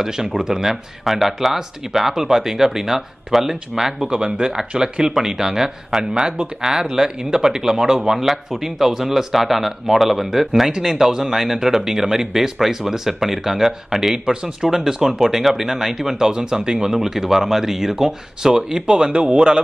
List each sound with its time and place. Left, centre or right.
0.4 s speech: centre
1.0 s speech: centre
4.1 s speech: right
5.1 s speech: centre
14.2 s speech: right